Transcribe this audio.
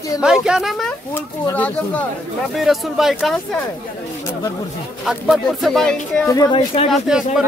भाई क्या नाम है? फूलपुर आजमगढ़। नबी रसूल भाई कहाँ से आए? अकबरपुर से। अकबरपुर से भाई इनके यहाँ भाई।